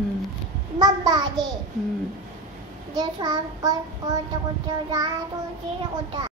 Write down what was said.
ବାବା ରେ।